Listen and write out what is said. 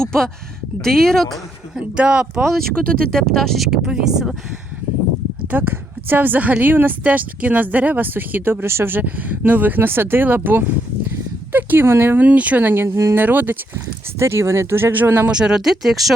Купа дирок. Да, паличку тут іде, пташечки повісила. Так, оця взагалі у нас теж такі у нас дерева сухі. Добре, що вже нових насадила, бо такі вони нічого на ній не родить. Старі вони дуже. Як же вона може родити, якщо